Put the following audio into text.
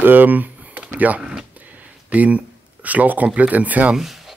Ja, den Schlauch komplett entfernen.